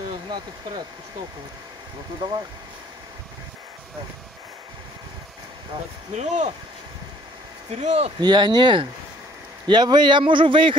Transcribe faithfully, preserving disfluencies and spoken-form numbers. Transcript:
Гнати вперед, підштовхувати. Ну то давай. Та трьох! Трьох! Я ні. Я, ви, я можу виїхати.